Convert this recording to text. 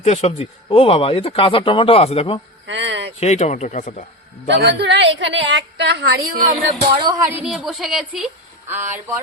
সবজি। ও বাবা, এ তো কাঁচা টমেটো আছে দেখো। হ্যাঁ, সেই টমেটো কাঁচাটা। তো বন্ধুরা, এখানে একটা হাঁড়িও আমরা বড় হাঁড়ি নিয়ে বসে গেছি, আর বড়।